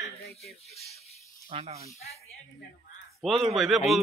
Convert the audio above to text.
வேண்டாம். போதும், இதே போதும்.